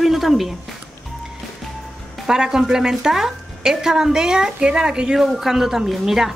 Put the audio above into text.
Vino también. Para complementar esta bandeja, que era la que yo iba buscando también. Mirad.